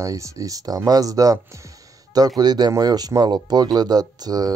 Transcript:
Ista Mazda. Tako da idemo još malo pogledat.